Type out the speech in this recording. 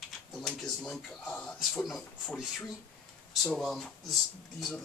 The link is footnote 43. So these are